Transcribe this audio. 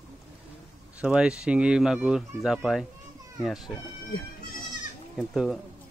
সবাই শিঙি মাগুর যা পায় নিয়ে আসে, কিন্তু।